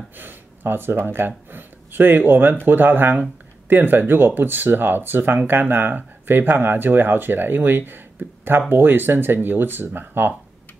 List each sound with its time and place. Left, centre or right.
0.2 s speech: right